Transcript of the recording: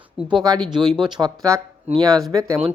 উপকারী জৈব ছত্রাক নিয়ে আসবে তেমন।